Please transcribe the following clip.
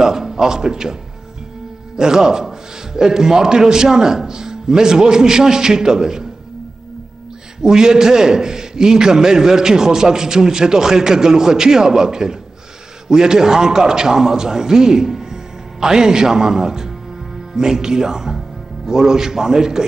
Լավ, ախպեր ջան։ Եղավ, այդ Մարտիրոսյանը մեզ ոչ մի շանս չի տվել։ Ու եթե ինքը մեր վերջին խոսակցությունից հետո խելքը գլուխը չի հավաքել, ու եթե հանկարծ չհամաձայնվի, այն ժամանակ մենք իրան որոշ բաներ։